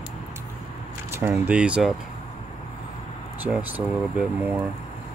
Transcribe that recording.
Turn these up just a little bit more.